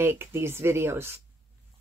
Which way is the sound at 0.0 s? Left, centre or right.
Right.